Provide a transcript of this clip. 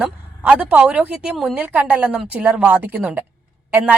അത് പൗരോഹിത്യം മുന്നിൽ കണ്ടല്ലെന്നും ചിലർ വാദിക്കുന്നുണ്ട്. എന്നാൽ